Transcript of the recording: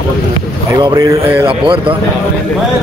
Ahí va a abrir la puerta.